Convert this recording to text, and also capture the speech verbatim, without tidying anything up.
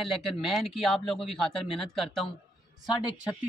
लेकिन मैं इनकी आप लोगों की खातिर मेहनत करता हूँ। साढ़े छत्तीस।